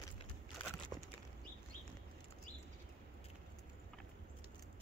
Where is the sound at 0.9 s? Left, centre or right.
Centre.